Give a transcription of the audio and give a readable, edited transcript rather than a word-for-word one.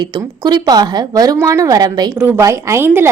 குறிப்பாக வருமான வரம்பை ரூபாய் 5.